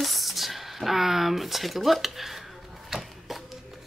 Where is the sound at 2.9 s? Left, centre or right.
Centre.